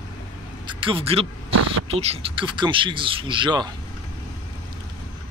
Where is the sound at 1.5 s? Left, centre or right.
Right.